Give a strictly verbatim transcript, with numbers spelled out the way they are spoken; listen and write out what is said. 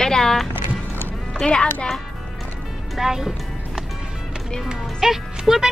Dadah. Dadah Alda. Bye. Dia mau. Eh, pulpen.